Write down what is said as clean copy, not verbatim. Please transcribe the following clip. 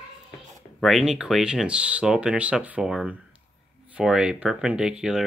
Write an equation in slope-intercept form for a perpendicular